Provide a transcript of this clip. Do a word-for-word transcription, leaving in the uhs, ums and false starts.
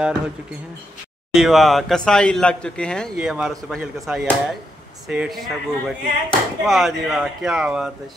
तैयार हो चुके हैं। जी वाह, कसाई लग चुके हैं। ये हमारा स्पेशल कसाई आया है, सेठ शबू भट्टी। वाह जी वाह, क्या बात है।